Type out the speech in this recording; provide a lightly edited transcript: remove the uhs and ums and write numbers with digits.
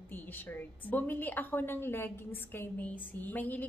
t-shirts. Bumili ako ng leggings kay Macy. Mahilig